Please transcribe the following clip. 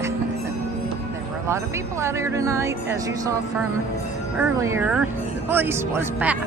There were a lot of people out here tonight, as you saw from earlier. The place was packed.